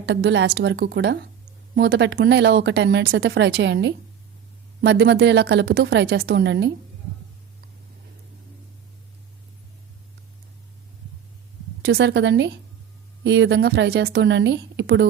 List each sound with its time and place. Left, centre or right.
0.0 s speech: right
11.8 s speech: right